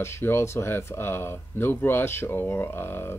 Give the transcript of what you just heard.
You also have no brush or